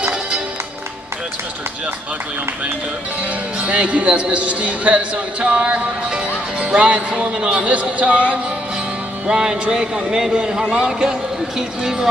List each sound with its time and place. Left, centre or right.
3.6 s a man's voice: right
7.5 s a man's voice: right
9.3 s a man's voice: centre
10.6 s speech: centre